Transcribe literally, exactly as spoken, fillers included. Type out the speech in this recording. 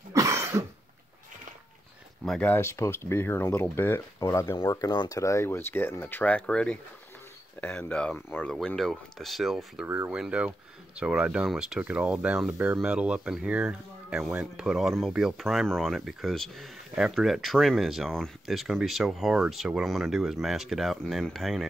My guy's supposed to be here in a little bit. What I've been working on today was getting the track ready, and um, or the window, the sill for the rear window. So what I done was took it all down to bare metal up in here and went and put automobile primer on it, because after that trim is on, it's gonna be so hard. So what I'm gonna do is mask it out and then paint it.